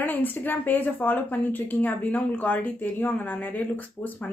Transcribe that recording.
ஆனால் இன்ஸ்டாகிராம் பேஜை ஃபாலோ பண்ணிட்டு இருக்கீங்க அப்படின்னா உங்களுக்கு ஆல்ரெடி தெரியும், அங்கே நான் நிறைய லுக்ஸ் போஸ்ட் பண்ணி.